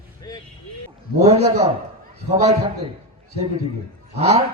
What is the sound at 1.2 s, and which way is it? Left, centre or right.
A man's voice, centre.